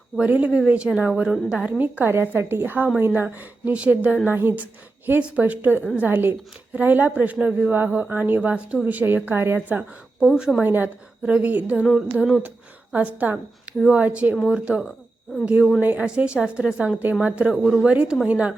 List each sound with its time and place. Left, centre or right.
0.2 s a woman's voice: centre
1.8 s a woman's voice: right
10.2 s a woman's voice: centre
10.6 s a woman's voice: right
15.4 s a woman's voice: centre
16.0 s a woman's voice: centre